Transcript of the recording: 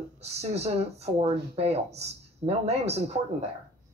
Susan Ford Bales. Middle name is important there.